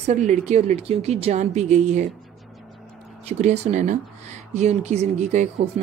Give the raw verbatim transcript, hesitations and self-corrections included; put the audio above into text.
लड़के और लड़कियों की जान भी गई है। शुक्रिया सुनैना, ये उनकी ज़िंदगी का एक खौफनाक।